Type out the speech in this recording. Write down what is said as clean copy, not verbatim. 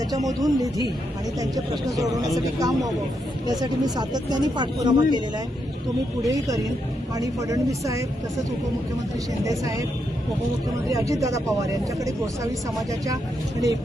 त्याच्यामधून निधी आणि त्यांचे प्रश्न सोडवण्यासाठी काम व्हावं यासाठी मी सातत्याने पाठपुरावा केलेला आहे, तो मी पुढेही करीन. आणि फडणवीस साहेब तसंच उपमुख्यमंत्री शिंदे साहेब, उपमुख्यमंत्री अजितदादा पवार यांच्याकडे गोसावी समाजाच्या आणि